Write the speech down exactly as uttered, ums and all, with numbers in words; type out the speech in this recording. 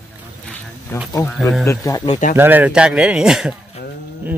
เนาะโอ้รถรถจักรรถจักร แล้วอะไรรถจักรเด้นี่ เออ